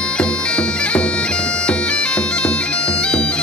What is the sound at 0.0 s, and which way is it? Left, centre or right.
Bagpipes, left.